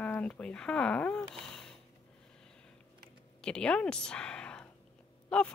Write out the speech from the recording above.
And we have Giddy Yarns. Love.